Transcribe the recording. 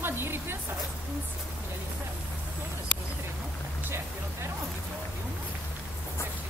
Ma di ripensare la sua funzione. Quindi all'interno di questa torre, adesso lo vedremo, c'è al piano terra un auditorium, perché